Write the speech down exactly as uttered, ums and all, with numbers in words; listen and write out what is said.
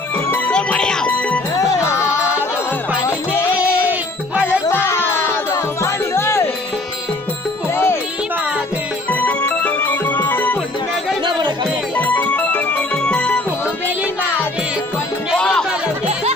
பாதம் பணிந்தேன், மலர் பாதம் பணிந்தேன். பூமி மாது புன்னகை என்ன பண்ற கம்மியாட்டியா? பூவெளி மாது பொன்னகை மலர்ந்தே.